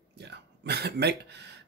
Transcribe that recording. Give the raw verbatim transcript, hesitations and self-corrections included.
Yeah. Make.